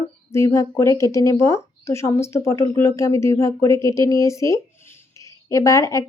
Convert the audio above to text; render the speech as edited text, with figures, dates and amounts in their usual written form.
দুই ভাগ করে কেটে নেব। তো সমস্ত পটলগুলোকে আমি দুই ভাগ করে কেটে নিয়েছি। এবার এক